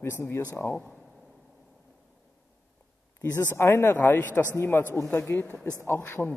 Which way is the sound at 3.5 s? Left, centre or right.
Left.